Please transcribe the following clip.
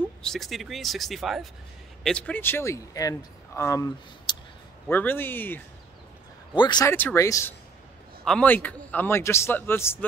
60 degrees, 65. It's pretty chilly, and we're excited to race. I'm like, just let's.